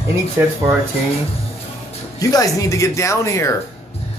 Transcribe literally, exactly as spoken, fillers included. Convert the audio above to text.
Any tips for our team? You guys need to get down here.